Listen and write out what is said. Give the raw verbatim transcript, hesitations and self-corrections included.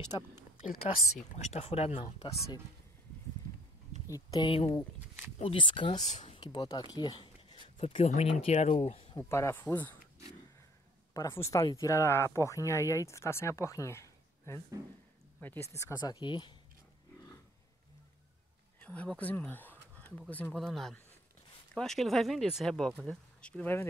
Está, ele tá seco, mas tá furado não, tá seco. E tem o, o descanso que bota aqui, ó. Foi porque os meninos tiraram o, o parafuso. O parafuso tá ali, tiraram a porquinha aí, aí tá sem a porquinha. Tá vendo? Vai ter esse descanso aqui. É um rebocozinho bom, um rebocozinho bom danado. Eu acho que ele vai vender esse reboco, né? Acho que ele vai vender.